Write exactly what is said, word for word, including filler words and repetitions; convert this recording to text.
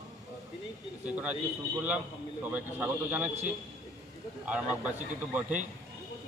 সেখানে আজকে শুরু করলাম, সবাইকে স্বাগত জানাচ্ছি। আরামবাগবাসীকে তো বটেই।